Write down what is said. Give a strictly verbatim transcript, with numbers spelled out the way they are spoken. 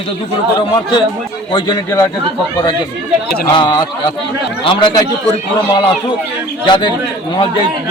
তো দুপুর করে মারছে, ওই জন্য ডিলারকে বিক্ষোভ করার জন্য। হ্যাঁ, আজকে- আজকে। আমরা চাইছি পরিপূর্ণ মাল আসুক, যাদের মাল যে।